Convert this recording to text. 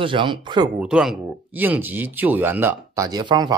绳破股断股应急救援的打结方法。